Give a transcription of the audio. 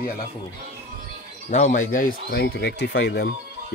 Alafu now my guy is trying to rectify them.